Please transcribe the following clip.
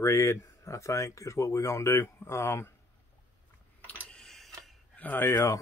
Red, I think, is what we're gonna do. I